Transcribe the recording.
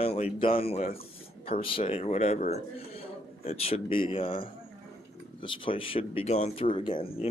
Finally done with, per se, or whatever. It should be, this place should be gone through again. You